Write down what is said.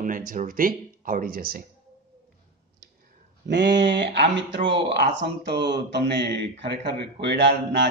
તમને જરૂરથી આવડી જશે. ને આ મિત્રો, આ સમ તો તમને ખરેખર કોયડાના.